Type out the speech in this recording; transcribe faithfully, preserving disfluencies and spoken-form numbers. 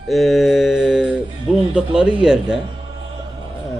E, bulundukları yerde.